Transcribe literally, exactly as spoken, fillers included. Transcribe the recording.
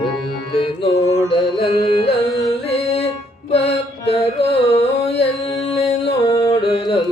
ಎಲ್ಲಿ ನೋಡಲಲ್ಲಿ ಭಕ್ತರೋ, ಎಲ್ಲಿ ನೋಡಲಲ್ಲಿ.